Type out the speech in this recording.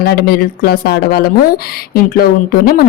Middle class ఆడవాళ్ళము ఇంట్లో ఉంటూనే మనం.